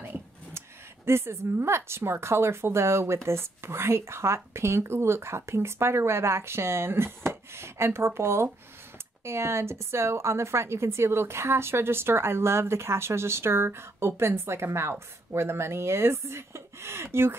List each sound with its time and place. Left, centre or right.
0.0 s a woman's voice: right